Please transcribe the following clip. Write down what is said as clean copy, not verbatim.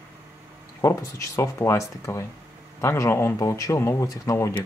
Корпус у часов пластиковый. Также он получил новую технологию.